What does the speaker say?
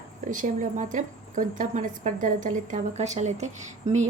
విషయంలో మాత్రం కొంత మనస్పర్ధలు తలెత్తే అవకాశాలు అయితే మీ.